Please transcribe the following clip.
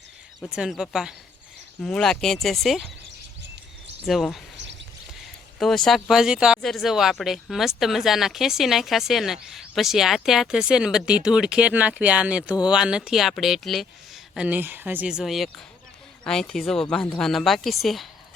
ઉછન પપ્પા મૂળા ખેંચે છે. જુઓ તો શાકભાજી તો હાજર જવો આપણે મસ્ત મજાના ખેંચી નાખ્યા છે ને, પછી હાથે હાથે છે ને બધી ધૂળ ખેર નાખવી, આને ધોવા નથી આપણે એટલે. અને હજી જો એક અહીંથી જવો બાંધવાના બાકી છે.